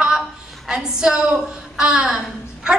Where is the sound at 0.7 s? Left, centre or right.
Centre.